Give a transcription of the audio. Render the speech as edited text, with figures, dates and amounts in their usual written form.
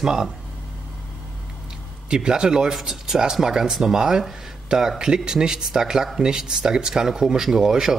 Mal an. Die Platte läuft zuerst mal ganz normal. Da klickt nichts, da klackt nichts, da gibt es keine komischen Geräusche.